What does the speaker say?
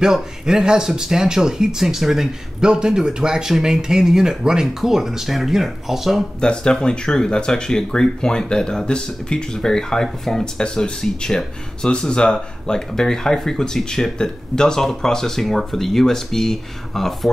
Built, and it has substantial heat sinks and everything built into it to actually maintain the unit running cooler than a standard unit. Also, that's definitely true. That's actually a great point that this features a very high performance SoC chip. So this is a very high frequency chip that does all the processing work for the USB,